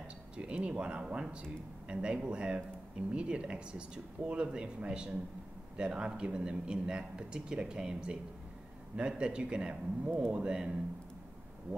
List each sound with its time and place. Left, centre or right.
0.4 s a man's voice: right